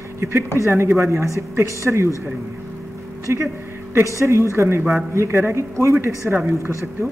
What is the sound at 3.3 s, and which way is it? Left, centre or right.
A woman's voice, right.